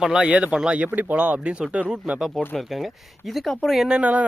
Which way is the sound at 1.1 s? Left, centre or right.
Right.